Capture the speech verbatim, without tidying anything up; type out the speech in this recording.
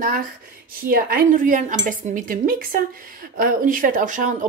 Nach hier einrühren, am besten mit dem Mixer. Und ich werde auch schauen, ob